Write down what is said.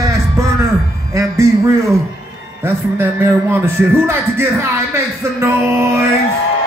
Ass burner and be real. That's from that marijuana shit. Who like to get high? Make some noise.